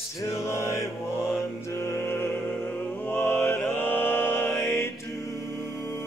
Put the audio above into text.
Still I wonder what I do.